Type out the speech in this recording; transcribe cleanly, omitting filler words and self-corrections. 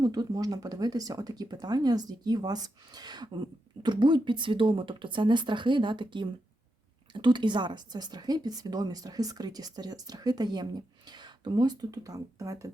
Тут можна подивитися отакі питання, з які вас турбують підсвідомо. Тобто це не страхи, да, такі тут і зараз. Це страхи підсвідомі, страхи скриті, страхи таємні. Тому ось тут отак. Давайте.